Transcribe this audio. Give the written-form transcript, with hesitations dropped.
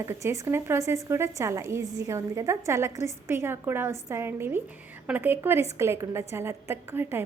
మనకు చేసుకునే ప్రాసెస్ కూడా చాలా ఈజీగా ఉంది కదా, చాలా క్రిస్పీగా కూడా వస్తాయండి ఇవి. మనకు ఎక్కువ రిస్క్ లేకుండా చాలా తక్కువ టైం.